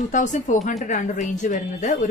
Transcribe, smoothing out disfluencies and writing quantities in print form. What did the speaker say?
2400 ആണ് റേഞ്ച് വരുന്നത്. ഒരു